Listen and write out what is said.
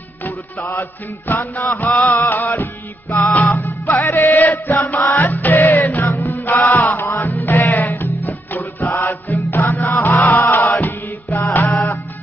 कुर्ता सिमता नहारी का। परे चमाचे नंगा हांडे, कुर्ता सिमता नहारी का।